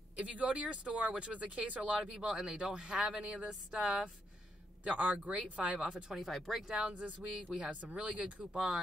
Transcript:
If you go to your store, which was the case for a lot of people, and they don't have any of this stuff, there are great 5 off of 25 breakdowns this week. We have some really good coupons.